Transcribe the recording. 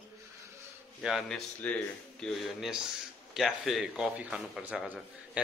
यहाँ नेस्ले के हो यो, नेस क्याफे कफी खानुपर्छ आज।